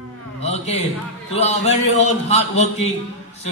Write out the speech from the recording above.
Okay, to our very own hardworking.